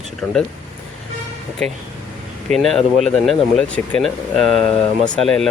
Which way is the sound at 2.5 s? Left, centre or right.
Centre.